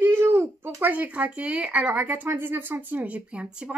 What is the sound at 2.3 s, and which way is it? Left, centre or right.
Speech, right.